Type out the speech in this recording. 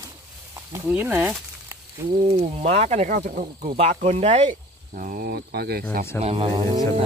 Không dính nè. Ô, má cái này cao cử 3 cân đấy. Đó, coi kìa, sập mà.